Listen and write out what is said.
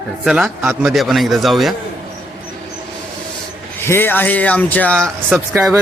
तर चला, आतमध्ये आपण एकदा जाऊया. हे आहे आमच्या सबस्क्रायबर.